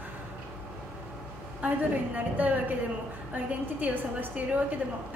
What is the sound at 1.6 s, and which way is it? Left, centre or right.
A woman's voice, right.